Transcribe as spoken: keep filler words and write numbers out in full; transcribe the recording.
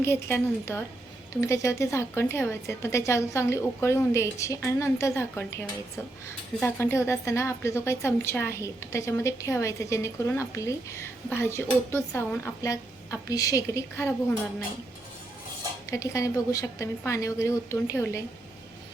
घेतल्यानंतर तुम्ही त्याच्यावरती झाकण ठेवायचं आहे, पण त्याच्या अगोदर चांगली उकळ येऊन द्यायची आणि नंतर झाकण ठेवायचं. झाकण ठेवत असताना आपला जो काही चमचा आहे तो त्याच्यामध्ये ठेवायचा, जेणेकरून आपली भाजी ओतूच जाऊन आपल्या आपली शेगडी खराब होणार नाही. त्या ठिकाणी बघू शकता मी पाणी वगैरे ओतून ठेवले.